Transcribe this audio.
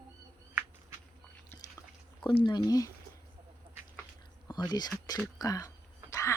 꽃눈이 어디서 튈까? 다.